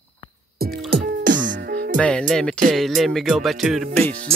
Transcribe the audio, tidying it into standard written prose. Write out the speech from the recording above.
Man, let me tell you, let me go back to the beach.